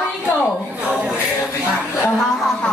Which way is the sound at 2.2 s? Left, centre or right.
Centre.